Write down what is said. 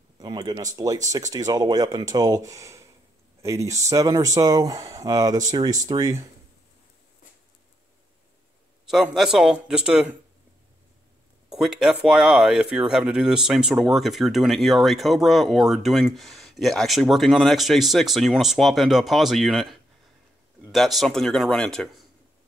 Oh my goodness, the late 60s all the way up until 87 or so, the Series 3. So that's all. Just a quick FYI, if you're having to do this same sort of work, if you're doing an ERA Cobra or doing, yeah, actually working on an XJ6 and you want to swap into a Posi unit, that's something you're going to run into.